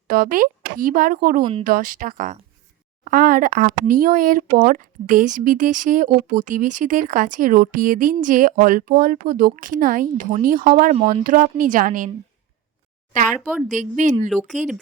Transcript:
তবে ফি বার করুন 10 টাকা। আর আপনিও এরপর দেশ বিদেশে ও প্রতিবেশীদের কাছে রটিয়ে দিন যে অল্প অল্প দক্ষিণায় ধনী হওয়ার মন্ত্র আপনি জানেন। তারপর দেখবেন লোকের।